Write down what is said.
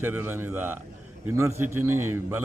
చర్యల మీద యూనివర్సిటీని బల.